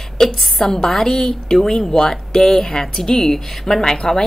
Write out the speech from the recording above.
It's somebody doing what they had to do. มันหมายความว่า